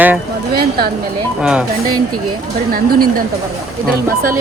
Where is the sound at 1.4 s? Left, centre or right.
Centre.